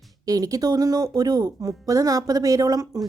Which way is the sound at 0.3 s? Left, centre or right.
Right.